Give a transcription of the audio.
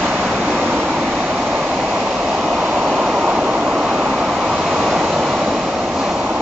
(no speech)